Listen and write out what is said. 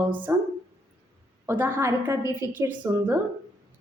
Olsun. O da harika bir fikir sundu.